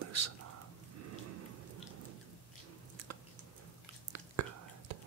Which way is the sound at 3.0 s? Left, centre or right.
Right.